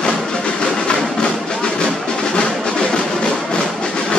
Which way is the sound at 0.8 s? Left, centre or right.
Left.